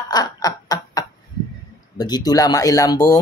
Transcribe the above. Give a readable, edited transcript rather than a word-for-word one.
Begitulah Mail Lambung.